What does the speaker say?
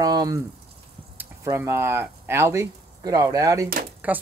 From Aldi, good old Aldi. Cost